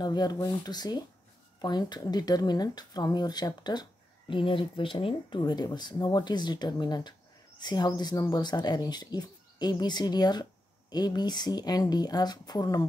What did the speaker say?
Now we are going to see point determinant from your chapter linear equation in two variables. Now what is determinant? See how these numbers are arranged. If A, B, C, D are A, B, C and D are four numbers.